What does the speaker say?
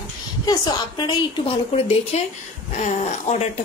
হ্যাঁ, সো আপনারাই একটু ভালো করে দেখে অর্ডারটা।